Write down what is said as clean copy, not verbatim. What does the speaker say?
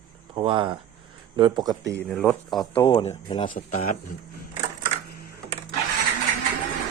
เพราะว่า โดยปกติเนี่ยรถออโต้เนี่ยเวลาสตาร์ท